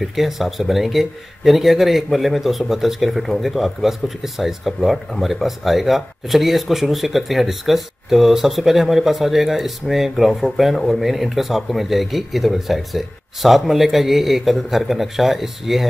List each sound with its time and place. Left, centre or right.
0.1 s speech: centre